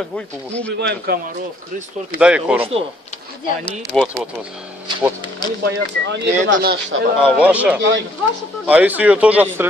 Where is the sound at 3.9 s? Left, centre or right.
Centre.